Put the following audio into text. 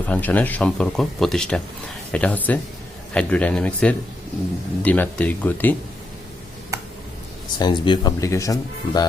ফাংশনের সম্পর্ক প্রতিষ্ঠা। এটা হচ্ছে হাইড্রোডাইনামিক্সের দ্বিমাত্রিক গতি, science view publication বা।